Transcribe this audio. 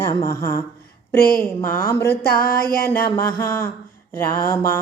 నమః. ప్రేమామృతాయ నమః. రామ.